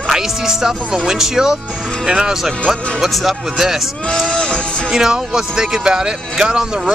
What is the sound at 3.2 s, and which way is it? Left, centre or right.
Speech, centre.